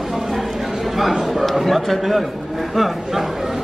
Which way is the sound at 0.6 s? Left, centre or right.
Centre.